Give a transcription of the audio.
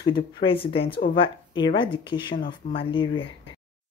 With the president over eradication of malaria.